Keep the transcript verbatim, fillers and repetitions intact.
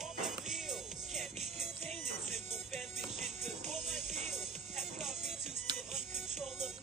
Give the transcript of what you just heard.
All my feels can't be contained in simple fanfiction, 'cause all my feels have caused me to feel uncontrollable.